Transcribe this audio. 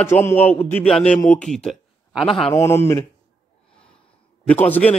Chọọ mmụọ dibịa na-eme oke ite anaghị arụ ọrụ mmiri. Because gịnị?